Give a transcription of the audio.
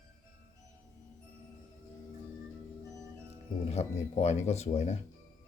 ดูนะครับนี่พลอยนี่ก็สวยนะ